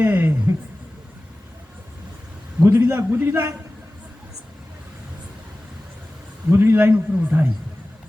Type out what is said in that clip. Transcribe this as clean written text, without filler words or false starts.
ગુજરી લાય, ગુજરી લાય, ગુજરી લાઈન ઉપર ઉઠાડી.